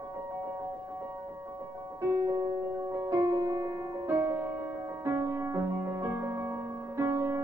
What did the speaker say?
(no speech)